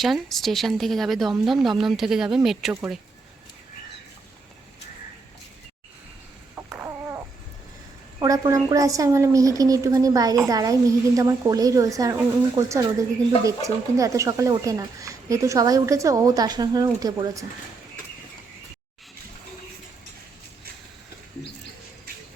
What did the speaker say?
Station থেকে যাবে দমদম, দমদম থেকে যাবে মেট্রো করে। ওরা প্রণাম করে আসছে, আমি ভাবলাম মিহিকে নিয়ে একটুখানি বাইরে দাঁড়াই। মিহি কিন্তু আমার কোলেই রয়েছে আর উঁ উঁ করছে, আর ওদেরকে কিন্তু দেখছে। ও কিন্তু এত সকালে ওঠে না, যেহেতু সবাই উঠেছে ও তার সঙ্গে সঙ্গে উঠে পড়েছে।